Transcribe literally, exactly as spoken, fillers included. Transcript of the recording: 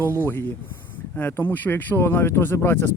Біології. Е, Тому що якщо навіть розібратися з